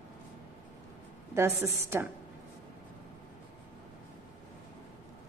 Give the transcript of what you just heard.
The system.